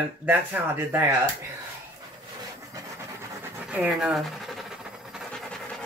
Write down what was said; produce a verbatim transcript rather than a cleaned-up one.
That's how I did that. And, uh,